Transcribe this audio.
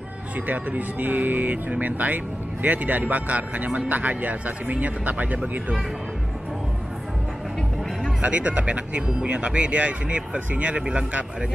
Shite atau di mentai dia tidak dibakar, hanya mentah aja. Sashiminya tetap aja begitu. Tadi tetap enak sih bumbunya, tapi dia di sini versinya lebih lengkap, ada.